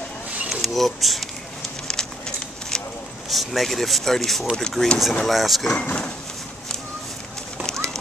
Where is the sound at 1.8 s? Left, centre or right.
Centre.